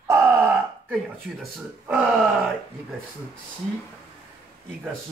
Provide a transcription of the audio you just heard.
更有趣的是，一个是 C，一个是。